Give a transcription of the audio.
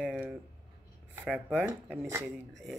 Fry pan. Let me say.